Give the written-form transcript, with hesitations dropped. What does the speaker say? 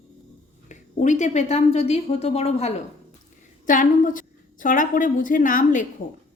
উড়িতে পেতাম যদি হতো বড় ভালো। 4 নম্বর, ছড়া পড়ে বুঝে নাম লেখো।